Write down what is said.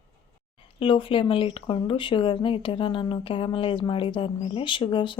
Low ಫ್ಲೇಮಲ್ಲಿ ಇಟ್ಕೊಂಡು ಶುಗರ್ನ ಈ ಥರ ನಾನು ಕ್ಯಾರಮಲೈಸ್ ಮಾಡಿದಾದಮೇಲೆ ಶುಗರ್.